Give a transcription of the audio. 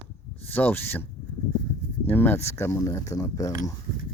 Зовсім. Німецька монета, напевно.